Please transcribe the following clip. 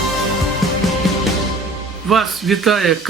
Вас вітає.